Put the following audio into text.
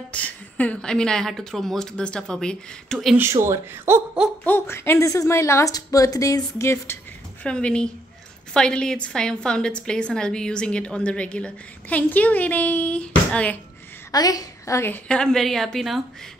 I mean, I had to throw most of the stuff away to ensure. Oh, and this is my last birthday's gift from Vinny. Finally, it's found its place and I'll be using it on the regular. Thank you, Vinny. Okay. I'm very happy now.